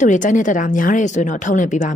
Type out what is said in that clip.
သူတွေကြိုက်နေတဲ့တာများတယ်ဆိုရင်တော့ထုတ်လွှင့်ပေးပါ။